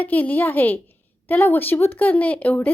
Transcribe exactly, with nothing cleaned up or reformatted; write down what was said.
केली आहे. त्याला वशीभूत करणे एवढे.